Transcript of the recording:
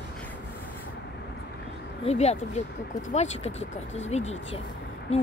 Ребята, мне какой-то мальчик отвлекает, извините. Ну,